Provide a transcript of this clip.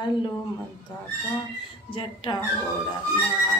लो मंता तो जट्टा ओड़ा।